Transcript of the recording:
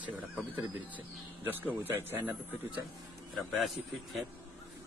एउटा पवित्र वृक्ष जसको उचाइ 96 फिट उचाइ र 82 फिट फेद।